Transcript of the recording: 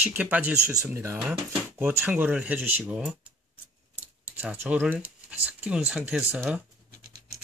쉽게 빠질 수 있습니다. 그 참고를 해주시고, 자, 조를 바싹 끼운 상태에서.